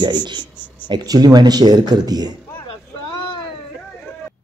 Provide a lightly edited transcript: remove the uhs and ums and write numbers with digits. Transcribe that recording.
जाएगी. एक्चुअली मैंने शेयर कर दी है.